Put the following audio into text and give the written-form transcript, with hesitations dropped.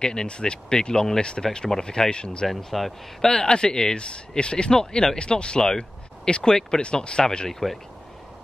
Getting into this big long list of extra modifications then. So, but as it is, it's not, you know, it's not slow. It's quick, but it's not savagely quick.